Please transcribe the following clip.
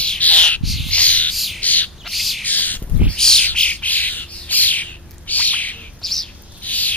(no speech)